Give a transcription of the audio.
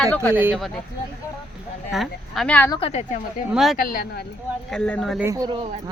आलो का त्याच्यामध्ये? हा? आम्ही आलो का त्याच्यामध्ये? मग? कल्याणवाले. कल्याणवाले. पूर्ववाले.